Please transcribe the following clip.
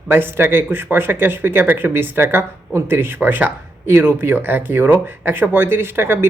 22 টাকা 21 পয়সা, cash pick up 120 টাকা 29 পয়সা। ইউরোপীয় 1 ইউরো 135 টাকা।